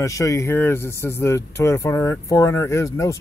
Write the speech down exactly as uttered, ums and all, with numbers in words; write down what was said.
I'm going to show you here is it says the Toyota four runner is no